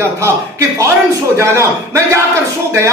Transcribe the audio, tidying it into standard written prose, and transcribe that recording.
था कि फौरन सो जाना, मैं जाकर सो गया।